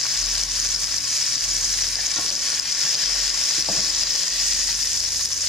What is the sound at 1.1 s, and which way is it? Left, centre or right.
Frying, centre.